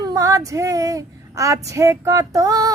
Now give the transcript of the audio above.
মাঝে আছে কত।